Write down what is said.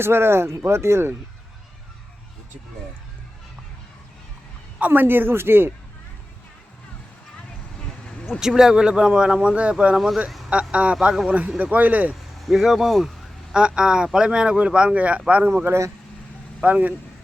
புரத்தில் அமைந்திருக்கும் ஸ்ரீ உச்சி பிள்ளையார் கோயிலில் இப்போ நம்ம வந்து பார்க்க போகிறோம். இந்த கோயில் மிகவும் பழமையான கோயில். பாருங்கள் பாருங்கள் மக்களே, பாருங்கள்.